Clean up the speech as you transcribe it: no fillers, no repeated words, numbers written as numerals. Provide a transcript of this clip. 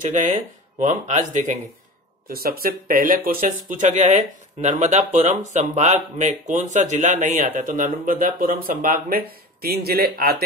गए हैं वो हम आज देखेंगे। तो सबसे पहले क्वेश्चन पूछा गया है, नर्मदापुरम संभाग में कौन सा जिला नहीं आता है? तो नर्मदापुरम संभाग में 3 जिले आते